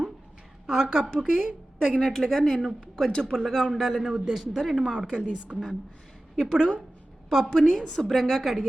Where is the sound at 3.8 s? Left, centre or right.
Centre.